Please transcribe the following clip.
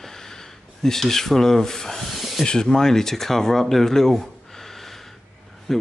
This is full of, this was mainly to cover up, there was little